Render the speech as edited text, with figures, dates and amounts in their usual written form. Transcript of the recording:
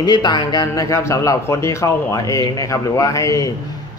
ที่ต่างกันนะครับสำหรับคนที่เข้าหัวเองนะครับ หรือว่าให้